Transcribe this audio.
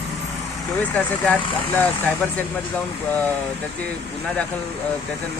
24 तासाच्या आत आपल्या सायबर सेलमध्ये जाऊन त्याचे गुन्हा दाखल त्याचा.